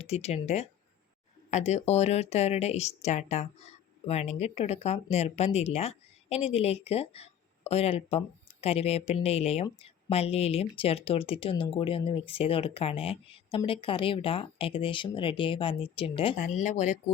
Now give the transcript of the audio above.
കൊടുത്തിട്ടുണ്ട്. അത് ഓരോരുത്തരുടെ ഇഷ്ടാട്ടാ, വേണമെങ്കിൽ ഇട്ട് കൊടുക്കാം, നിർബന്ധമില്ല. ഇനി ഇതിലേക്ക് ഒരൽപ്പം കരിവേപ്പിന്റെ ഇലയും മല്ലിയിലയും ചേർത്ത് കൊടുത്തിട്ട് ഒന്നും കൂടി ഒന്ന് മിക്സ് ചെയ്ത് കൊടുക്കുകയാണേ. നമ്മുടെ കറി ഇവിടെ ഏകദേശം റെഡിയായി വന്നിട്ടുണ്ട്. നല്ലപോലെ.